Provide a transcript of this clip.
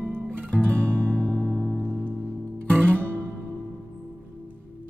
(no speech)